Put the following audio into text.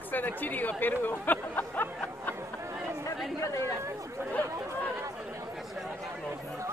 チリはペルー。